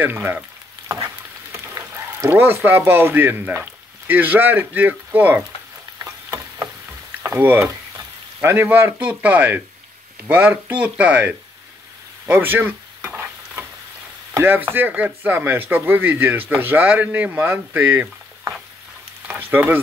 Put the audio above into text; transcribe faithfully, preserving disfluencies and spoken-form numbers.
Просто обалденно. И жарить легко. Вот. Они во рту тают. Во рту тают. В общем, для всех это самое, чтобы вы видели, что жареные манты. Чтобы